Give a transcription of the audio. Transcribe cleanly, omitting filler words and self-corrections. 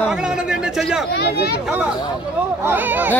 மகளானது என்ன செய்ய?